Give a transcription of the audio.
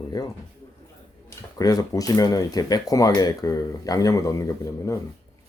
거예요. 그래서 보시면은 이렇게 매콤하게 그 양념을 넣는 게 뭐냐면은.